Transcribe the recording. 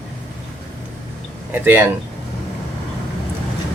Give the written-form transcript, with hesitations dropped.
Ito yan.